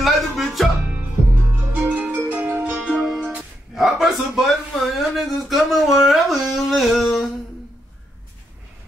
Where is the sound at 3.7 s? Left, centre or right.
Centre.